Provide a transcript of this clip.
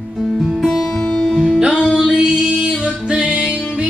Don't leave a thing.